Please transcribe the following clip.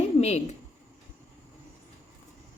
মেঘ।